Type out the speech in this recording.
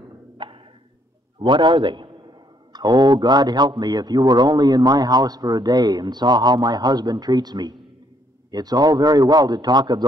What are they? Oh, God help me, if you were only in my house for a day and saw how my husband treats me. It's all very well to talk of